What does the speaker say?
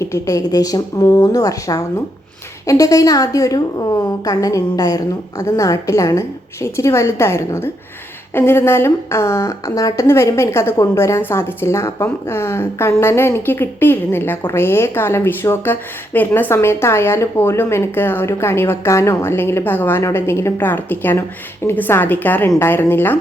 കിട്ടിയിട്ട് ഏകദേശം 3 വർഷമാവുന്നു. എന്റെ കയ്യിൽ ആദ്യം ഒരു കണ്ണൻ ഉണ്ടായിരുന്നു. അത് നാട്ടിലാണ്, പക്ഷേ ഇച്ചിരി വലുതായിരുന്നു അത്. എന്നിരുന്നാലും നാട്ടിൽ നിന്ന് വരുമ്പോൾ എനിക്കത് കൊണ്ടുവരാൻ സാധിച്ചില്ല. അപ്പം കണ്ണനെ എനിക്ക് കിട്ടിയിരുന്നില്ല. കുറേ കാലം വിഷുവൊക്കെ വരുന്ന സമയത്തായാലും പോലും എനിക്ക് ഒരു കണി വെക്കാനോ അല്ലെങ്കിൽ ഭഗവാനോട് എന്തെങ്കിലും പ്രാർത്ഥിക്കാനോ എനിക്ക് സാധിക്കാറുണ്ടായിരുന്നില്ല.